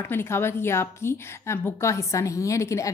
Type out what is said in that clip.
में लिखा हुआ है कि ये आपकी बुक का हिस्सा नहीं है, लेकिन।